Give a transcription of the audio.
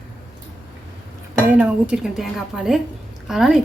அப்படியே நம்ம ஊற்றிருக்கோம் தேங்காய் பால். அதனால்.